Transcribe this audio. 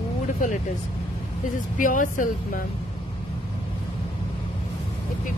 Beautiful it is. This is pure silk, ma'am. If you